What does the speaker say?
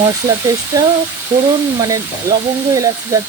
মশলা পেস্টটা ফোড়ন মানে লবঙ্গ এলাচ।